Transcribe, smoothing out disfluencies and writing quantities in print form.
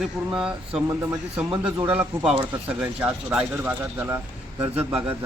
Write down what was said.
पूर्ण संबंध म्हणजे संबंध जोडायला खूप आवडतात सगळ्यांचे. आज रायगड भागात झाला, कर्जत भागात.